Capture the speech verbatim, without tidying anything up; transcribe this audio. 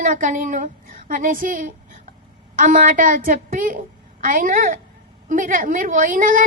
అక్క నిన్ను అనేసి ఆ మాట చెప్పి, అయినా మీరు మీరు పోయినా కానీ.